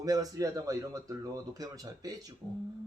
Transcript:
오메가3라던가 이런 것들로 노폐물 잘 빼주고.